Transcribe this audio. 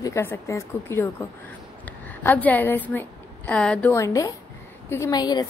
भी कर सकते हैं इस कुकी डो को। अब जाएगा इसमें 2 अंडे, क्योंकि मैं ये।